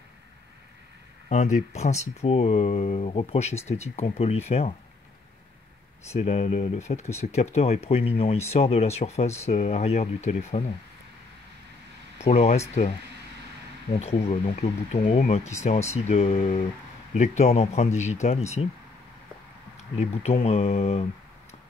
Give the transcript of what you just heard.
Un des principaux reproches esthétiques qu'on peut lui faire, c'est le fait que ce capteur est proéminent. Il sort de la surface arrière du téléphone. Pour le reste, on trouve donc le bouton Home qui sert aussi de lecteur d'empreintes digitales ici. Les boutons